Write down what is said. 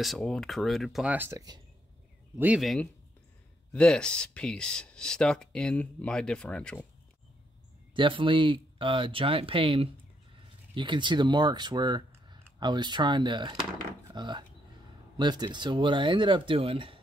This old corroded plastic, leaving this piece stuck in my differential. Definitely a giant pain. You can see the marks where I was trying to lift it. So what I ended up doing